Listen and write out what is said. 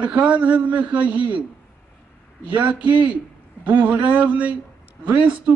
Архангел Михаїл, який був ревний, виступ.